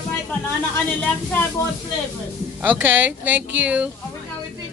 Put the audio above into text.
Right, banana on the left side, both flavors. Okay, thank you. Original.